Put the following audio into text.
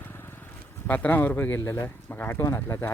पात्रां बरोबर गेल्लेलो, म्हाका आठवण आसला.